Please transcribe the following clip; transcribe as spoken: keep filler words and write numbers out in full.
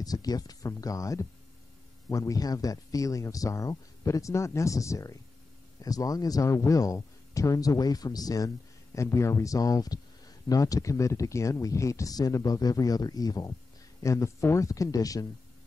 It's a gift from God when we have that feeling of sorrow, but it's not necessary. As long as our will turns away from sin and we are resolved not to commit it again, we hate sin above every other evil. And the fourth condition